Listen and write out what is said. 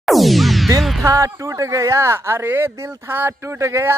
दिल था टूट गया, अरे दिल था टूट गया।